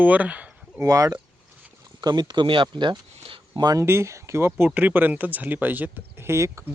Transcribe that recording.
वर वाढ कमीत कमी आपल्या मांडी किंवा पोटरीपर्यंतच झाली पाहिजेत. हे एक.